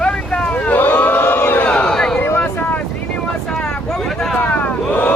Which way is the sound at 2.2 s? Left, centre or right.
Left.